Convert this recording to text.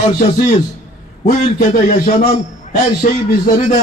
Parçasıyız. Bu ülkede yaşanan her şey bizleri de.